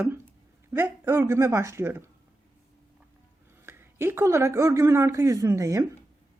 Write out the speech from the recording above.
Ve örgüme başlıyorum. İlk olarak örgümün arka yüzündeyim.